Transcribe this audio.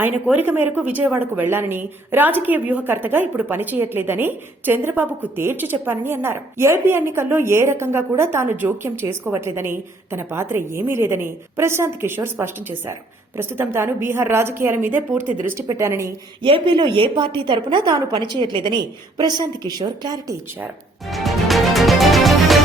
ఆయన కోరిక మేరకు విజయవాడకు వెళ్లానని, రాజకీయ వ్యూహకర్తగా ఇప్పుడు పనిచేయట్లేదని చంద్రబాబుకు తేల్చి చెప్పానని అన్నారు. ఏపీ ఎన్నికల్లో ఏ రకంగా కూడా తాను జోక్యం చేసుకోవట్లేదని, తన పాత్ర ఏమీ లేదని ప్రశాంత్ కిషోర్ స్పష్టం చేశారు. ప్రస్తుతం తాను బీహార్ రాజకీయాల మీదే పూర్తి దృష్టి పెట్టానని, ఏపీలో ఏ పార్టీ తరపున తాను పనిచేయట్లేదని ప్రశాంత్ కిషోర్ క్లారిటీ ఇచ్చారు.